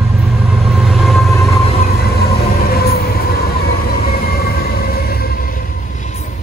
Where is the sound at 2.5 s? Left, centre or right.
Left.